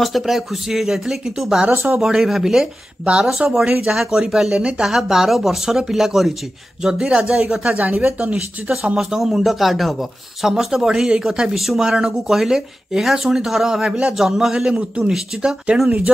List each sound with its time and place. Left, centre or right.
0.0 s speech: centre
1.7 s speech: right
2.0 s speech: centre
8.9 s speech: centre